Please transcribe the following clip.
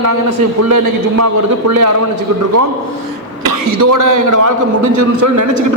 நாங்கள் என்ன செய்வோம், பிள்ளை இன்னைக்கு ஜும்மாவுக்கு வருது, பிள்ளைய அரவணைச்சிக்கிட்டு இருக்கோம், இதோட எங்களோட வாழ்க்கை முடிஞ்சிரும்னு சொல்லி நினச்சிக்கிட்டு.